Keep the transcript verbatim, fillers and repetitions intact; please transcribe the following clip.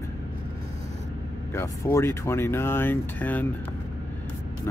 Got forty, twenty-nine, ten,